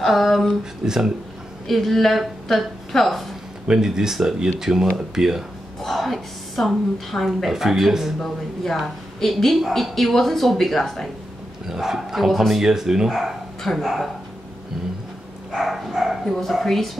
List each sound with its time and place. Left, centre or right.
0.0 s a woman's voice: centre
0.8 s speech: centre
1.7 s a woman's voice: centre
3.6 s speech: centre
5.8 s a woman's voice: centre
8.2 s a woman's voice: centre
11.7 s speech: centre
13.6 s a woman's voice: centre
15.5 s a woman's voice: centre